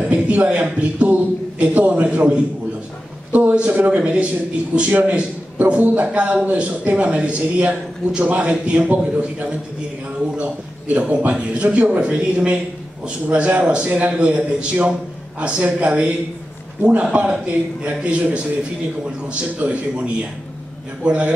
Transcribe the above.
Perspectiva de amplitud de todos nuestros vínculos. Todo eso creo que merece discusiones profundas, cada uno de esos temas merecería mucho más del tiempo que lógicamente tiene cada uno de los compañeros. Yo quiero referirme o subrayar o hacer algo de atención acerca de una parte de aquello que se define como el concepto de hegemonía. ¿De acuerdo?